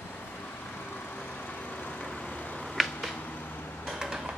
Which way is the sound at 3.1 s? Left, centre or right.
Left.